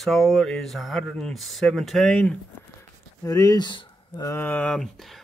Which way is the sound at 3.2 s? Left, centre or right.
Left.